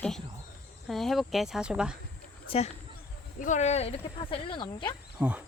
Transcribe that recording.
아, 해볼게. 자, 줘봐. 자. 이거를 이렇게 파서 일로 넘겨? 어.